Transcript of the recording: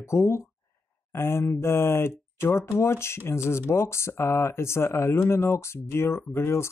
Cool. And third watch in this box, it's a Luminox Bear Grylls